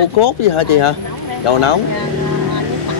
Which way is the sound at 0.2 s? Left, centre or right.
Left.